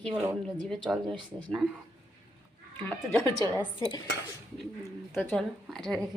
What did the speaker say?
কী বলো বন্ধুরা, জিভে জল চলে আসছে না? আমার তো জল চলে আসছে। তো চলো এটা রেখে।